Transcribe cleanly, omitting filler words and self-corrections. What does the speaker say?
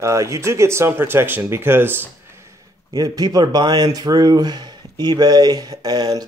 You do get some protection because people are buying through eBay and